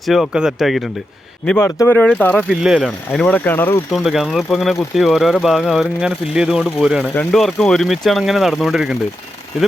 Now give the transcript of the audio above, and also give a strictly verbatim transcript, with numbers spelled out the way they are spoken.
ഒക്കെ സെറ്റാക്കിയിട്ടുണ്ട്. ഇനിയിപ്പോൾ അടുത്ത പരിപാടി തറ ഫില്ല് ചെയ്യലാണ്. അതിനിവിടെ കിണർ കുത്തുണ്ട്. കിണർ ഇപ്പോൾ ഇങ്ങനെ കുത്തി ഓരോരോ ഭാഗം അവരിങ്ങനെ ഫില്ല് ചെയ്തുകൊണ്ട് പോരുകയാണ്. രണ്ടു വർക്കും ഒരുമിച്ചാണ് ഇങ്ങനെ നടന്നുകൊണ്ടിരിക്കുന്നത്. ഇത്.